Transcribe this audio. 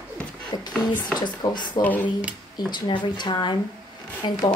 The key is to just go slowly each and every time and go